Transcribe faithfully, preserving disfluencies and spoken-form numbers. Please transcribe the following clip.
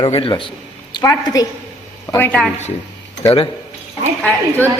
તારો કેટલો છે? પાંત્રીસ પોઈન્ટ આઠ. છે. તારે?